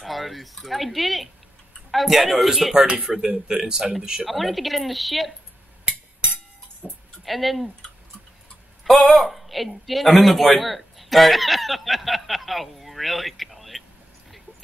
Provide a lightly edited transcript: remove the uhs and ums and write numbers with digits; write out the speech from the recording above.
Party's so I didn't. Yeah, no, it was the party for the inside of the ship. I wanted to get in the ship, and then. Oh! It didn't. I'm in the void. Work. All right. Oh, really, Cully?